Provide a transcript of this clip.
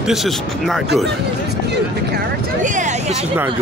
This is not good. This is not good.